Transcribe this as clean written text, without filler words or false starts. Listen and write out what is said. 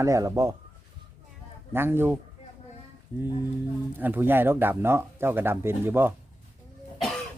แล้วล่ะบ่ ยังอยู่ อันผู้ใหญ่ดอกดำเนาะเจ้าก็ดำเป็นอยู่บ่?